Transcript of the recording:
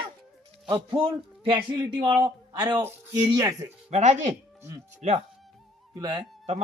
ફૂલ facility વાળો આરો area છે. મેણાજી. લ્યો. શું લાય?